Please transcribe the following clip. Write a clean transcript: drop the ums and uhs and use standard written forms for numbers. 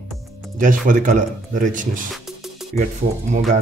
Just for the color, the richness. You get more.